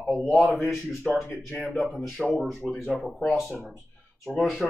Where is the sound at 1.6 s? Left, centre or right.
Centre.